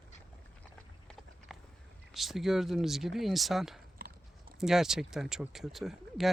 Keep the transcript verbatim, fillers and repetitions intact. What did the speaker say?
İşte gördüğünüz gibi insan gerçekten çok kötü.